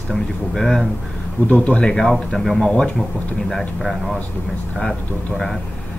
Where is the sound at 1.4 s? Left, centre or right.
Left.